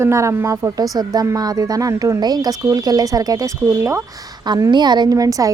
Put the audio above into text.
ఉన్నారమ్మా, ఫొటోస్ వద్దమ్మా అది ఇది అని అంటుండే. ఇంకా స్కూల్కి వెళ్ళేసరికి అయితే స్కూల్లో అన్ని అరేంజ్మెంట్స్.